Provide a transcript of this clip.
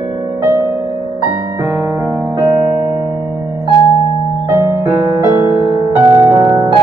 (no speech)